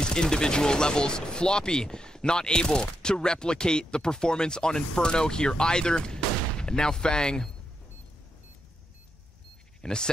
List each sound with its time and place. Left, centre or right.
0.0 s speech: centre
9.8 s speech: centre